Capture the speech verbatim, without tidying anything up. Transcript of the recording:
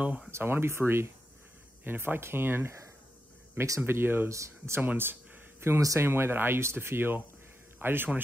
Is I wanna be free, and if I can make some videos and someone's feeling the same way that I used to feel, I just wanna